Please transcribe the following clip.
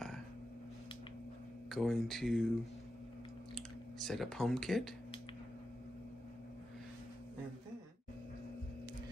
Going to set up HomeKit, and then.